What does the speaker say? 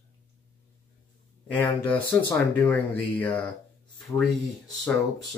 And since I'm doing the three soaps